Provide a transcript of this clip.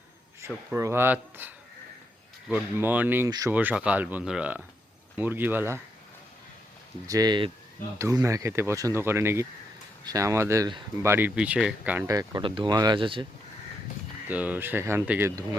সুপ্রভাত, good morning, শুভ সকাল বন্ধুরা। মুরগিওয়ালা যে ধুমা খেতে পছন্দ করে নাকি, সে আমাদের বাড়ির পিছে কানটায় কটা ধুমা গাছ আছে, তো সেখান থেকে ধুমা।